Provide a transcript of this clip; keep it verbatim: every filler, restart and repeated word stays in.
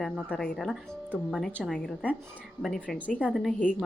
ಅನ್ನೋ ಥರ ಇರಲ್ಲ, ತುಂಬಾ ಚೆನ್ನಾಗಿರುತ್ತೆ. ಬನ್ನಿ ಫ್ರೆಂಡ್ಸ್, ಈಗ ಅದನ್ನು ಹೇಗೆ.